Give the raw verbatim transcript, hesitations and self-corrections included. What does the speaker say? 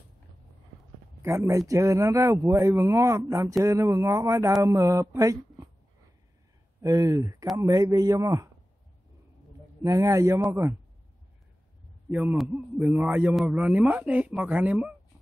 កាត់មែកឈើហ្នឹងទៅព្រោះអីវាងាប់ដើមឈើហ្នឹងវាងាប់ហើយដើមពេជ្រអឺកាប់មែកវាយកមកហ្នឹងហើយយកមកកូនយកមកវាងាប់យកមកប្លន់នេះមកនេះមកខាងនេះមក។